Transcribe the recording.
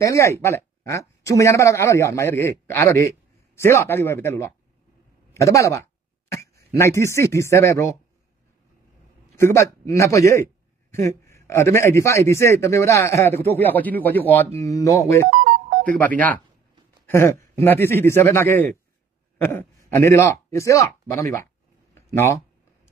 တဲလံဘၣ်လဲၣ်, ဆူမဲာ်ညါန့ၣ်ဘၣ်ဒီးကအါထီၣ်ဒံး နမၤယဲတဂ့ၤ ကအါထီၣ်ဒံး, စ့လီၤ တၢ်ဂ့ၢ်ဝဲပတဲလိၤလီၤ, အတဘၣ်လၢၤဘၣ် 1967 bro, သုကဘၣ်နၢ်ပၢၢ်ယဲ, တမ့ၢ် 85 86 တမ့ၢ်ဝဲဒၣ် 1987 88 no way, သုကဘၣ်သ့ၣ်ညါ, 1967 နာ်က့ အန့ၣ်ဒ်လီၤ ယစ့လီၤ ဘၣ်နီတမံၤဘၣ်,